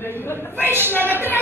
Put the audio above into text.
Вийшла на.